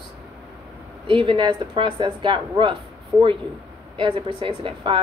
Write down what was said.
Even as the process got rough for you, as it pertains to that Five